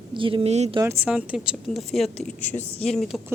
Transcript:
24 santim çapında, fiyatı 329.